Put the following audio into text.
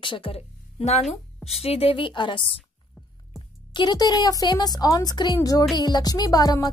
ವೀಕ್ಷಕರೇ, ನಾನು Sridevi Aras. ಕಿರುತೆರೆಯ famous on screen ಜೋಡಿ ಲಕ್ಷ್ಮೀ ಬಾರಮ್ಮ.